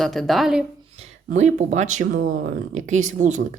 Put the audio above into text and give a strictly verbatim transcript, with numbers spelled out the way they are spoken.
Далі ми побачимо якийсь вузлик.